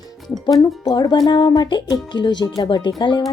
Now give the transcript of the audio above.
ઉપરનું પડ બનાવવા માટે 1 કિલો જેટલા બટેકા લેવાના.